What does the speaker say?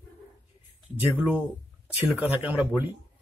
যেগুলো ছিলকা থাকে আমরা বলি।